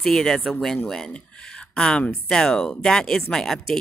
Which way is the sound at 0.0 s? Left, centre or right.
Centre.